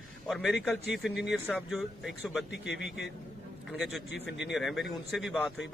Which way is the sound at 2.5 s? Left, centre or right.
Left.